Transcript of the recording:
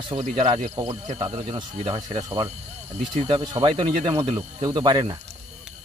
পার্শ্ববর্তী যারা আজকে কবর দিচ্ছে তাদেরও যেন সুবিধা হয়, সেটা সবার দৃষ্টি দিতে হবে। সবাই তো নিজেদের মধ্যে লোক, কেউ তো বাইরের না।